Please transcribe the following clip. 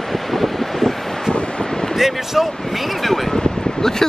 Damn, you're so mean to it. Look at